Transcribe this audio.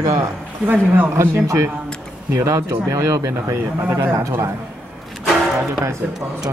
这个一般情况，我们摁进去，扭到左边或右边都可以，把这个拿出来，然后就开始装。